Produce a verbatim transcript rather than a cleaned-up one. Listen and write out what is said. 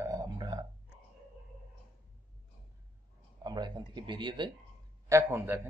আমরা আমরা এখান থেকে বেরিয়ে যাই। এখন দেখেন।